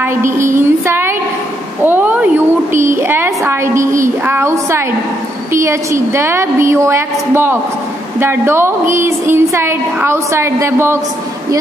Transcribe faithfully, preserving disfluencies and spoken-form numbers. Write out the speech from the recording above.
I D E inside, O U T S I D E outside, T H E the, B O X box. The dog is inside outside the box. ये।